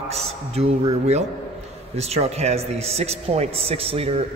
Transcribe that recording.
Dual rear wheel. This truck has the 6.6 liter